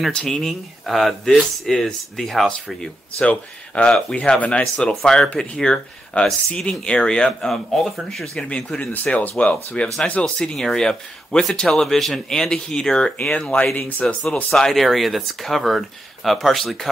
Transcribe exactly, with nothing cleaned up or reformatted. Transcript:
Entertaining, uh, this is the house for you. So uh, we have a nice little fire pit here, uh, seating area. Um, all the furniture is gonna be included in the sale as well. So we have this nice little seating area with a television and a heater and lighting. So this little side area that's covered, uh, partially covered.